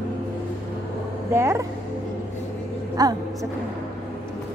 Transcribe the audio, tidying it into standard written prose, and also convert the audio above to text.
There? Ah, شكرا.